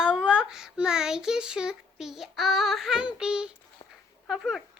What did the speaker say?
World. My kids should be all hungry. พอพูด.